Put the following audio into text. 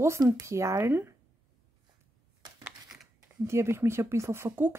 Rosenperlen. In die habe ich mich ein bisschen verguckt.